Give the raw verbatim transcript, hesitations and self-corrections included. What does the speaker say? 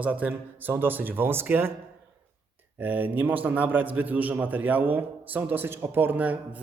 Poza tym są dosyć wąskie, nie można nabrać zbyt dużo materiału, są dosyć oporne.